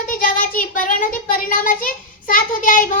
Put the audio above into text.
होती जगाची, पर्वा नव्हती परिणामाची, साथ होती आई.